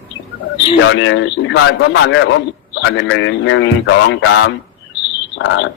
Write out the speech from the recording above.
เดี๋ยวนี้อีกประมาณนี้ผม อันนี้มันหนึ่ง สอง สาม